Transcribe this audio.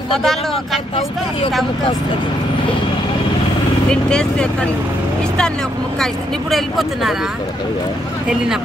మొదలు కనిపిస్తే ఈ ఒక ముక్క వస్తుంది. దీని టేస్ట్ ఎక్కడ ఇస్తాను, ఒక ముక్క ఇస్తాను. ఇప్పుడు వెళ్ళిపోతున్నారా? వెళ్ళినప్పుడు.